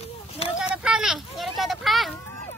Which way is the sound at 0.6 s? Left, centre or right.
Centre.